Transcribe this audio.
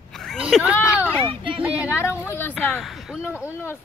No, me llegaron muchos, o sea, unos.